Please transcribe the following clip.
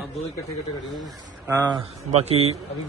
दो इकट्ठे इकट्ठे खड़ी हैं। हाँ, बाकी।